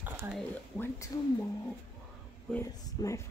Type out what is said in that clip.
I went to the mall with my